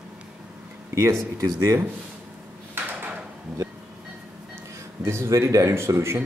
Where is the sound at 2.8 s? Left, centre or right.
Right.